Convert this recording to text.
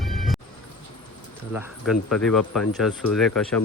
चला, गणपती बाप्पांच्या सुरेख अशा.